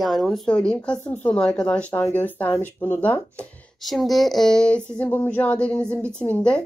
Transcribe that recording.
Yani onu söyleyeyim. Kasım sonu arkadaşlar göstermiş bunu da. Şimdi sizin bu mücadelenizin bitiminde.